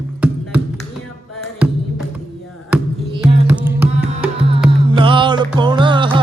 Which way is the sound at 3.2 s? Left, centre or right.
Centre.